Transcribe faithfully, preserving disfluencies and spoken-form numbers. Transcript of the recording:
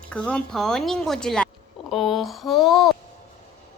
그건 버닝 고질라. 오호.